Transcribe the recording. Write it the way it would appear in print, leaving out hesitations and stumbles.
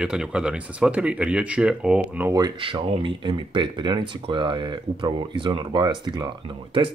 U kadar niste shvatili, riječ je o novoj Xiaomi Mi 5 perjanici koja je upravo iz Honor Buya stigla na moj test.